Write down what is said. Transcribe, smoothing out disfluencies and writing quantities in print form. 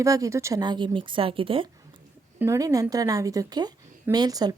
ಇವಾಗ ಇದು ಚೆನ್ನಾಗಿ ಮಿಕ್ಸ್ ಆಗಿದೆ ನೋಡಿ. ನಂತರ ನಾವಿದಕ್ಕೆ ಮೇಲೆ ಸ್ವಲ್ಪ